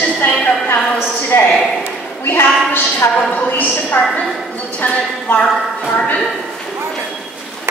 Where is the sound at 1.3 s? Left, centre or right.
Left.